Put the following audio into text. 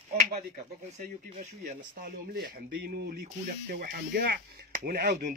ومن بعد دوك نسيو كيفاش شوية نسطالو مليح، نبينو les couleurs تاعهم كاع ونعاودو.